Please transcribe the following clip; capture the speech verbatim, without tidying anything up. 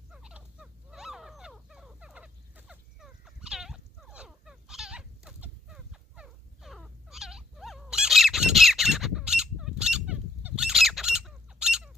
(no speech)